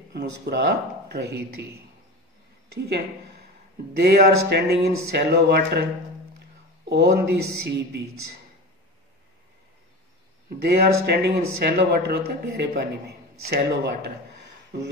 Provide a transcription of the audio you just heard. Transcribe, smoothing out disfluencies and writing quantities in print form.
मुस्कुरा रही थी। ठीक है। They are standing in shallow water on the sea beach. They are standing in shallow water होता है गहरे पानी में, shallow water.